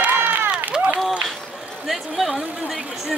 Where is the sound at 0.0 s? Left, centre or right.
Right.